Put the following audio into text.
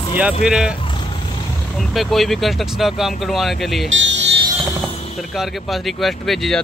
या फिर उन पे कोई भी कंस्ट्रक्शन का काम करवाने के लिए सरकार के पास रिक्वेस्ट भेजी जाती।